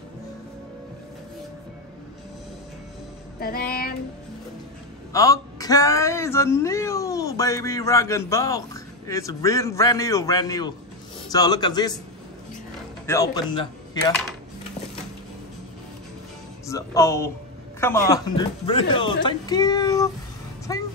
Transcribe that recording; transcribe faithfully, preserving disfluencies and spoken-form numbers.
Ta-da. Okay, the new baby dragon box. It's brand, brand new, brand new. So look at this. They open here. The oh, come on, it's real. Thank you. Thank.